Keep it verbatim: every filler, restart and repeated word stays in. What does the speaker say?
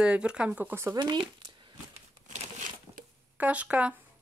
Z wiórkami kokosowymi. Kaszka.